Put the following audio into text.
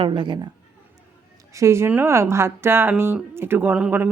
লাগে না। সেই জন্য ভাতটা আমি একটু গরম গরম।